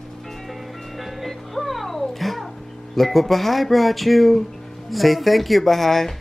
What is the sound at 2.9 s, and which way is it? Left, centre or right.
Speech, centre.